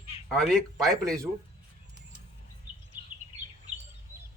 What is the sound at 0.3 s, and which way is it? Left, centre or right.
Speech, centre.